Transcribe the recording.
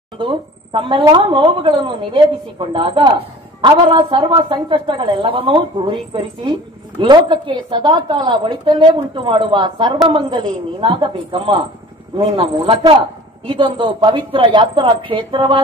ತಮ್ಮೆಲ್ಲಾ ನೋವುಗಳನ್ನು ನಿವೇದಿಸಿಕೊಂಡಾಗ ಅವರ ಸರ್ವ ಸಂಕಷ್ಟಗಳೆಲ್ಲವನ್ನೂ ದೂರೀಕರಿಸಿ ಲೋಕಕ್ಕೆ ಸದಾಕಾಲ ಒಳಿತನ್ನೇ ಉಂಟು ಮಾಡುವ ಸರ್ವಮಂಗಲಿ ನೀನಾಗಬೇಕಮ್ಮ. ನಿನ್ನ ಮೂಲಕ ಇದೊಂದು ಪವಿತ್ರ ಯಾತ್ರಾ ಕ್ಷೇತ್ರವಾದ.